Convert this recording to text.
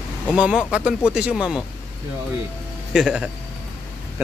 Umamo, katon putih si umamo. Yoi.